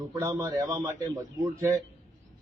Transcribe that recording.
ઝૂંપડામાં રહેવા માટે મજબૂર છે.